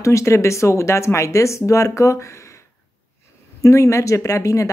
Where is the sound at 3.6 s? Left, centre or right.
Left.